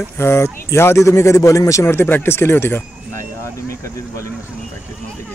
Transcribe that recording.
याआधी तुम्ही कधी बॉलिंग मशीनवरती प्रॅक्टिस केली होती का? नाही, याआधी मी कधीच bowling machine practice नव्हती.